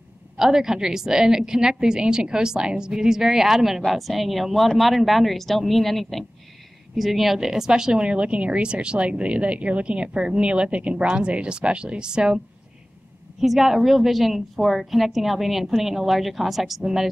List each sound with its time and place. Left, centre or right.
0.4 s a woman's voice: centre
13.4 s a woman's voice: centre